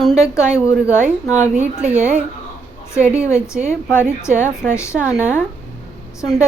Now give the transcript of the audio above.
சுண்டைக்காய் ஊறுகாய் நான் வீட்லேயே செடி வச்சு பறித்த ஃப்ரெஷ்ஷான.